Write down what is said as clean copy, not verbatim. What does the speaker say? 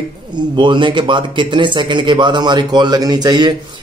बोलने के बाद कितने सेकंड के बाद हमारी कॉल लगनी चाहिए।